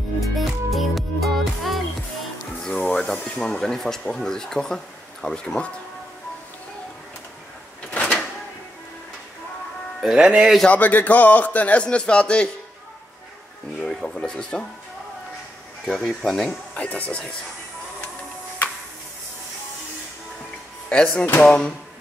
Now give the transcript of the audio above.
So, heute habe ich mal dem René versprochen, dass ich koche. Habe ich gemacht. René, ich habe gekocht, dein Essen ist fertig. So, ich hoffe, das ist da. Curry Panang. Alter, ist das heiß. Essen kommen.